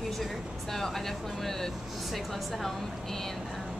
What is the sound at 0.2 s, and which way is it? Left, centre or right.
Speech, centre.